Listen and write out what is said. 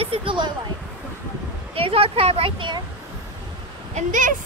This is the low light. There's our crab right there. And this